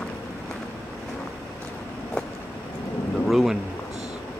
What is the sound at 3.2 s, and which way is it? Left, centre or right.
Speech, centre.